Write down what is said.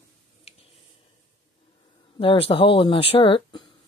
There's the hole in my shirt.